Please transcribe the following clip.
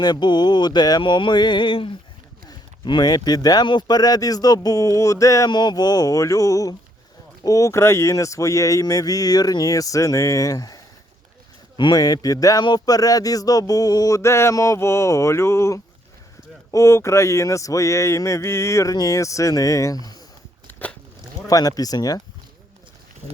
Не будемо ми. Ми підемо вперед і здобудемо волю України своєї ми вірні сини. Ми підемо вперед і здобудемо волю України своєї ми вірні сини. Файна пісня, ні?